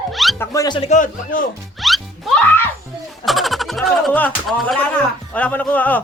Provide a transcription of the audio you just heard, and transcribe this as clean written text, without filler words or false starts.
Takbo yung nasa likod. Takbo. Wala pa nakuha. Oh, wala na. Wala pa nakuha, oh.